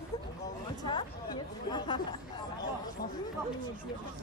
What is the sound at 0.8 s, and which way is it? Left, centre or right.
Speech, centre.